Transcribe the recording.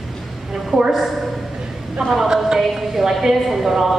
And of course, how about all those days we feel like this and go to all